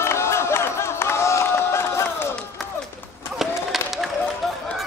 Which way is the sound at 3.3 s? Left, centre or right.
Centre.